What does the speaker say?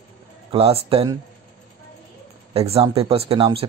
Class 10 exam papers के नाम से।